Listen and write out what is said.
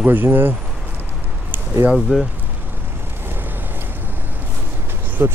Godziny jazdy.